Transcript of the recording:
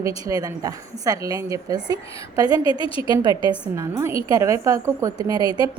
అనిపించలేదంట. సర్లే అని చెప్పేసి ప్రజెంట్ అయితే చికెన్ పెట్టేస్తున్నాను. ఈ కరివేపాకు కొత్తిమీర అయితే.